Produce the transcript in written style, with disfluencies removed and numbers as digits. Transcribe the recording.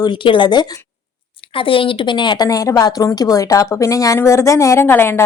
ഉള്ളത്. അത് കഴിഞ്ഞിട്ട് പിന്നെ ഏട്ടൻ നേരെ ബാത്റൂമിലേക്ക് പോയിട്ടോ. അപ്പോൾ പിന്നെ ഞാൻ വെറുതെ നേരം കളയണ്ട.